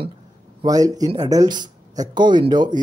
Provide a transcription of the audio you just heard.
while in adults echo window